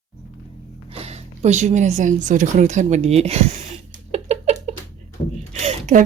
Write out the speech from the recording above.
Bonjour 皆さん สวัสดีทุกท่านวันนี้ กลาย